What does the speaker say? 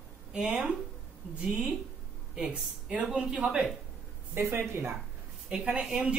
M G x, এরকম কি হবে? ডেফিনেটলি না। এখানে এম জি।